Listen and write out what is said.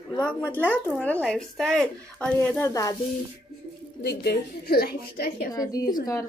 Vlog मतलब तुम्हारा lifestyle. और ये इधर दादी दिख गई। लाइफस्टाइल। दादी इसका।